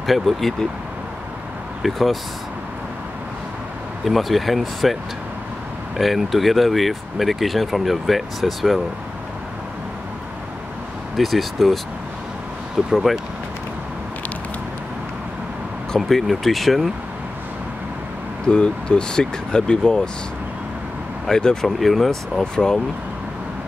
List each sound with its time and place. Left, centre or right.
0.0 s speech: centre
1.8 s speech: centre
4.0 s speech: centre
5.9 s speech: centre
11.1 s speech: centre
12.9 s speech: centre
16.1 s speech: centre
18.5 s speech: centre
21.3 s speech: centre
21.6 s speech: centre
22.4 s speech: centre